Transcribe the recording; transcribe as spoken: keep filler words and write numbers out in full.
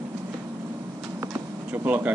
Deixa eu colocar.